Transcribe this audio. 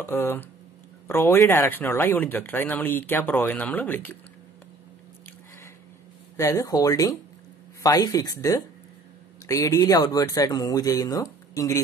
Roy ഡയറക്ഷനുള്ള unit vector, അതായത് നമ്മൾ E cap raw എന്ന് നമ്മൾ വിളിക്കും. അതായത് holding phi fixed, radially outwards ആയിട്ട് മൂവ് ചെയ്യുന്നു, ഇൻക്രീസ്.